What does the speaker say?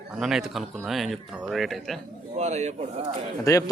అన్ననైతే కనుక్కుందాం ఏం చెప్తున్నాడు రేట్ అయితే. ఎంత చెప్తున్నాడు?